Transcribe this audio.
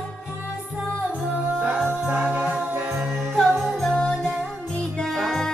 傘をこの涙。